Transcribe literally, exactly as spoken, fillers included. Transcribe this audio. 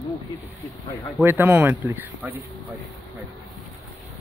Wait a moment, please. Haide, haide, haide.